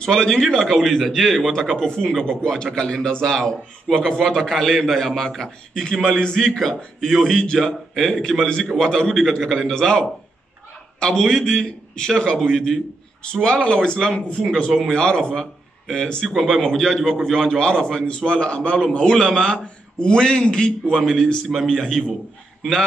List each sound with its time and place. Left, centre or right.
0.0 s a man's voice: centre
0.8 s a man's voice: centre
21.0 s a man's voice: centre